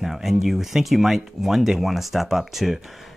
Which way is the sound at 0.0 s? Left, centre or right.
Centre.